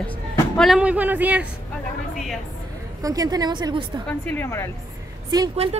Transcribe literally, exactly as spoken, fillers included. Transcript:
Hola, muy buenos días. Hola, buenos días. ¿Con quién tenemos el gusto? Con Silvia Morales. Sí, cuéntame.